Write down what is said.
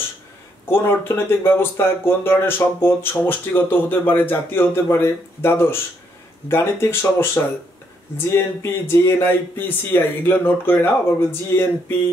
কোন অর্থনৈতিক ব্যবস্থা কোন ধরনের সম্পদ সমষ্টিগত হতে পারে, জাতীয় হতে পারে। দ্বাদশ, গাণিতিক সমস্যা, GNP, JNI, PCI, এগুলো নোট করে নাও। আবার জিএনপি,